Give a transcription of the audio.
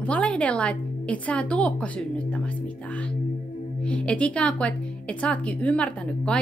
Valehdella, että sä et ookka synnyttämässä mitään. Et ikään kuin, että sä ootkin ymmärtänyt.